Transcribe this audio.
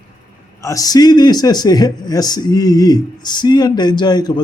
See this SEE, see and என்ஜாய்க்கு.